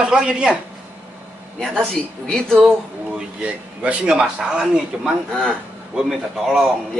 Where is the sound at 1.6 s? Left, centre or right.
Centre.